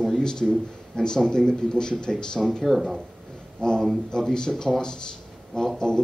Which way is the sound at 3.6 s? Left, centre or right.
Left.